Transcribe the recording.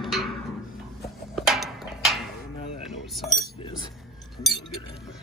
Now that I know what size it is, let me go get it.